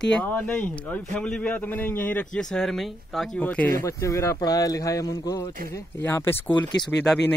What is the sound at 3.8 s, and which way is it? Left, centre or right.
Speech, left.